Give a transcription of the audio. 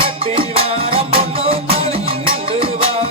கட்டி வாரம் பொண்ணு தாலியும் கொண்டு.